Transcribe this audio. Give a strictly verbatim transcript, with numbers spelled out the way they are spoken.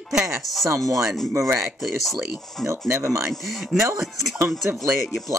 Pass someone miraculously. Nope, never mind. No one's come to play at your